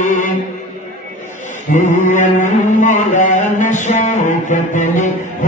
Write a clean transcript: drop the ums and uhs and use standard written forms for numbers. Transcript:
Mawlana Shaukat Ali.